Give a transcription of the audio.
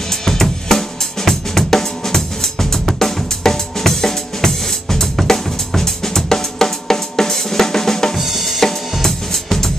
(no speech)